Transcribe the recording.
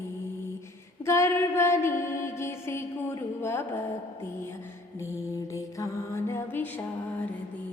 ಗರ್ವ ನೀಗಿಸಿ ಗುರುವ ಭಕ್ತಿಯ ನೀಡೆ ಗಾನ ವಿಶಾರದೆ.